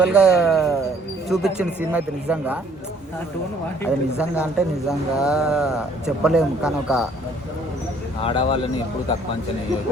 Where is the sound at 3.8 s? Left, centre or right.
Centre.